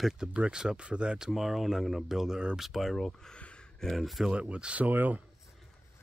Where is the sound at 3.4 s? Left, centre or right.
Centre.